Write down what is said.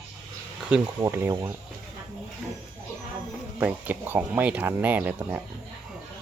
ขึ้นโคตรเร็วฮะ ไปเก็บของไม่ทันแน่เลยตอนเนี้ย